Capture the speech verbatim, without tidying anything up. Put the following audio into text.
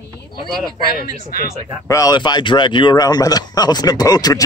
I brought a pliers just in case I got. Well, if I drag you around by the mouth in a boat, would you?